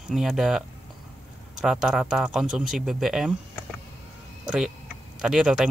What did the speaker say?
Ini ada rata-rata konsumsi BBM. Tadi real time.